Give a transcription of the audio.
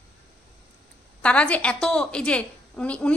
তারা যে এত, এই যে উনি।